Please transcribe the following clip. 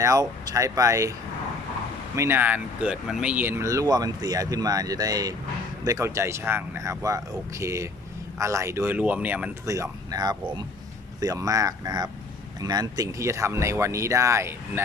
แล้วใช้ไป ไม่นานเกิดมันไม่เย็นมันรั่วมันเสียขึ้นมาจะได้เข้าใจช่างนะครับ ว่าโอเค อะไรโดยรวมเนี่ยมันเสื่อมนะครับผมเสื่อมมากนะครับ ดังนั้นสิ่งที่จะทำในวันนี้ได้